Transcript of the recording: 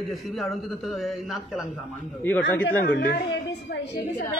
JCB हाडून तिथं नाच केला आमी सामान. ही घटना कितल्यांक घडली? हे बी पैसे बी सगळे.